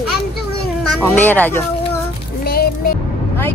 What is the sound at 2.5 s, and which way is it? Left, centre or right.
Music, left.